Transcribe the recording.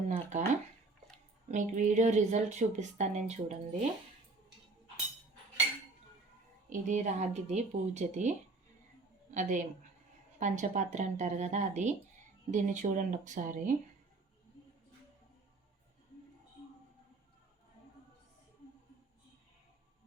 ఉన్నాక మీకు video result చూపిస్తాను నేను, చూడండి. ఇది రాగిది పూజది, అదే పంచపాత్ర అంటారు కదా అది. దీన్ని చూడండి ఒకసారి.